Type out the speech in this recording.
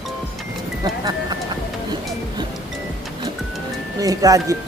มีการหยิบ